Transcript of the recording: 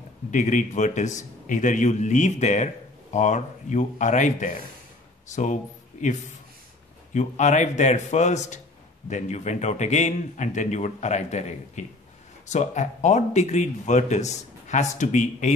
Degreed vertex, either you leave there or you arrive there. So if you arrived there first, then you went out again, and then you would arrive there again. So an odd degreed vertex has to be